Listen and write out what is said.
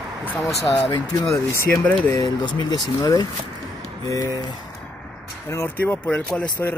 Estamos a 21 de diciembre del 2019. El motivo por el cual estoy